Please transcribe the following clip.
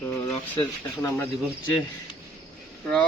তো রক্সের এখন আমরা দিব হচ্ছে।